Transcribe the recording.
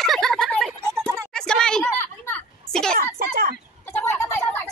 Taas kamay. Sige.